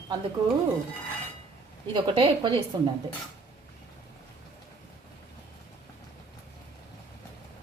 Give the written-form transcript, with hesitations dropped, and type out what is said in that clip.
అందుకు ఇది ఒకటే ఎక్కువ చేస్తుండే అంతే.